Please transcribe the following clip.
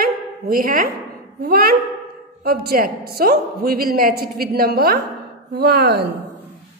We have one object. So we will match it with number 1.